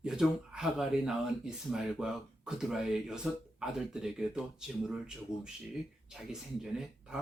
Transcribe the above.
여종 하갈이 낳은 이스마엘과 그두라의 6 아들들에게도 재물을 조금씩 자기 생전에 다